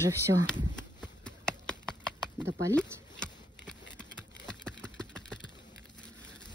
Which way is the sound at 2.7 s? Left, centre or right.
Centre.